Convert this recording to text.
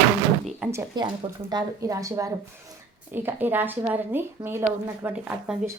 ఉంటుంది అని చెప్పి అనుకుంటుంటారు ఈ రాశివారు. ఇక ఈ రాశి వారిని మీలో ఉన్నటువంటి ఆత్మవిశ్వాసం.